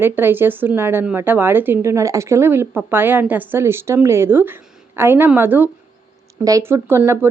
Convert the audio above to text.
Try చేస్తున్నాడు అనమాట, వాడే తింటున్నాడు. యాక్చువల్గా వీళ్ళు పప్పాయ అంటే అస్సలు ఇష్టం లేదు. అయినా మధు డైట్ ఫుడ్ కొన్నప్పుడు.